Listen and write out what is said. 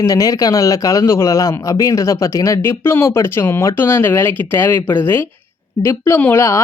இந்த நேர்காணலில் கலந்து கொள்ளலாம் அப்படின்றத பார்த்தீங்கன்னா, டிப்ளமோ படித்தவங்க மட்டும்தான் இந்த வேலைக்கு தேவைப்படுது. டிப்ளமோவில்.